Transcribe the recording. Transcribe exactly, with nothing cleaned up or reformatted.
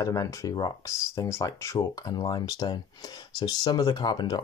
Sedimentary rocks, things like chalk and limestone. So some of the carbon dioxide